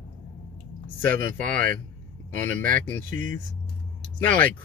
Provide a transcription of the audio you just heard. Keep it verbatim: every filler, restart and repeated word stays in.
Seven five on the mac and cheese. It's not like.